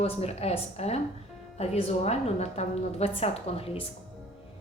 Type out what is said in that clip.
Розмір SM, а візуально на 20-ку англійську.